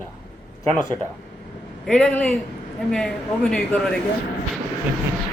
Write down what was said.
কেন সেটা? এইটা খালি এমনি অভিনয় করবে দেখে।